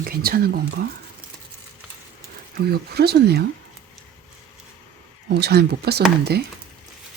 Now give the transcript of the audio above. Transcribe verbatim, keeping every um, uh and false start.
괜찮은 건가? 여기가 부러졌네요. 어, 전에 못 봤었는데.